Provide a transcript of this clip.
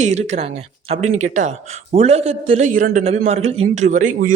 இருக்கிறாங்க அப்படின்னு கேட்டால், உலகத்தில் இரண்டு நபிமார்கள் இன்று வரை உயிர்.